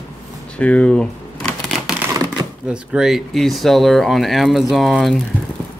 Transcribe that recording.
To this great e-seller on Amazon.